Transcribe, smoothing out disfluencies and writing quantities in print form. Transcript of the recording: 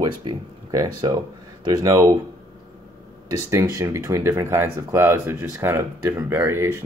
Wispy. Okay, so there's no distinction between different kinds of clouds. They're just kind of different variations.